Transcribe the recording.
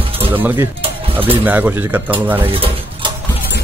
मुजम्मिल की। अभी मैं कोशिश करता हूँ लगाने की।